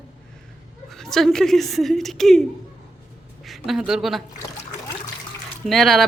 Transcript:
চমকে গেছে। এটা কি? না, ধরবো না। নেড়ারা।